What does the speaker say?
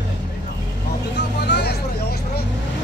Yavaş bırak, yavaş bırak.